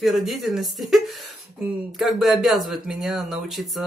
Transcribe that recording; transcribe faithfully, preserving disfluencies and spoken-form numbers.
Сфера деятельности как бы обязывает меня научиться.